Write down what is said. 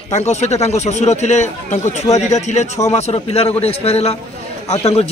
ତାଙ୍କ ସହିତ ତାଙ୍କ ଶ୍ୱଶୁର ଥିଲେ, ତାଙ୍କ ଛୁଆ ଦୁଇଟା ଥିଲେ, 6 ମାସର ପିଲାର ଗୋଟେ ଏକ୍ସପାୟାର ହେଲା। ଆଉ ତାଙ୍କ।